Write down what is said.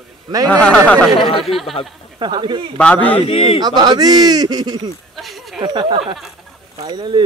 नहीं, भाभी। भाभी। भाभी। फाइनली।